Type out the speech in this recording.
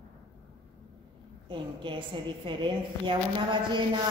¿En qué se diferencia una ballena?